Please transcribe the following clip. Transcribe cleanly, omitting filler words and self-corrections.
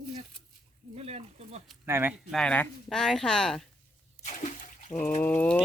ได้ไหมได้นะ ได้ค่ะ โอ้